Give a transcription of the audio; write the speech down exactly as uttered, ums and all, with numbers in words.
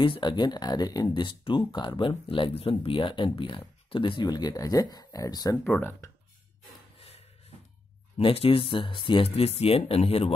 Is again added in this two carbon like this one, B R and B R. So this you will get as a addition product. Next is C H three C N, and here.